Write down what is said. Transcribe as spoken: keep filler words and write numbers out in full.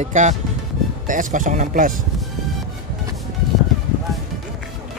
K T S nol enam plus.